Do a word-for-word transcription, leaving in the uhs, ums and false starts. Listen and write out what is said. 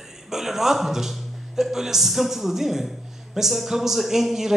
Böyle rahat mıdır? Hep böyle sıkıntılı değil mi? Mesela kabızı en iyi